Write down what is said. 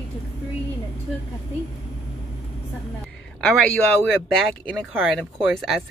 It took 3, and it took, I think, something else. All right, you all, we're back in the car, and of course, I